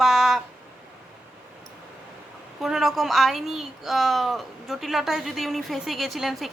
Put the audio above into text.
বা কোনো রকম আইনি জটিলতায় যদি উনি ফেঁসে গেছিলেন,